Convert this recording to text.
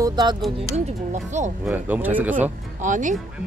나 너 누군지 몰랐어. 왜? 너무 잘생겼어? 아니.